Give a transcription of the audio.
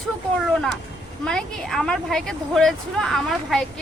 কিছু করলো না, মানে কি আমার ভাইকে ধরেছিল, আমার ভাইকে।